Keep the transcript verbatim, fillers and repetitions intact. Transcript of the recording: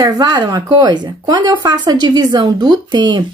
Observaram uma coisa? Quando eu faço a divisão do tempo